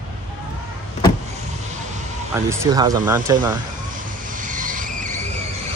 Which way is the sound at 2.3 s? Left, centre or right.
Centre.